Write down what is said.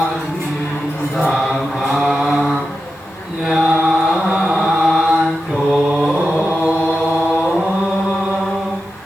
สมา ยาโต